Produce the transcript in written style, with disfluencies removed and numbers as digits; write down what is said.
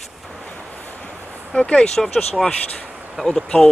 Okay, so I've just lashed that other pole.